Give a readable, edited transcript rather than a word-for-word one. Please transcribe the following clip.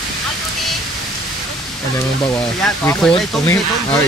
And then มันบอกว่า record ตรงนี้